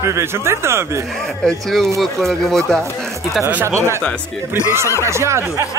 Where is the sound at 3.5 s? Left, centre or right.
Right.